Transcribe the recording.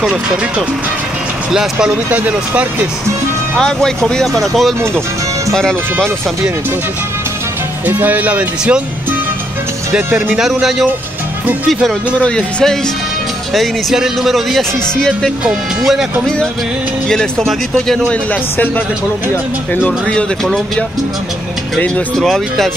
Con los perritos, las palomitas de los parques, agua y comida para todo el mundo, para los humanos también. Entonces, esa es la bendición de terminar un año fructífero, el número 16, e iniciar el número 17 con buena comida y el estomaguito lleno en las selvas de Colombia, en los ríos de Colombia, en nuestro hábitat.